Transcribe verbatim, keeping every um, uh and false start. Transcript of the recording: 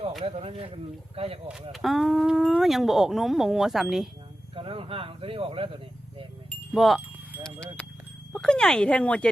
ออกแล้วตอนนั้นเนี่ยมันใกล้จะออกแล้วล่ะ อ๋อยังบ่ออกนมบ่งัวซ้ำนี่ กำลังห่างตัวนี้ออกแล้วตัวนี้แดงนี่ บ่ แดงเบิ่ง มันคือใหญ่แท้งัวเจ็ด